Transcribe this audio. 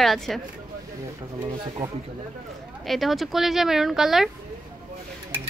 আছে। এই একটা কালার আছে, কপি কালার। এটা হচ্ছে কলেজা মেরুন কালার।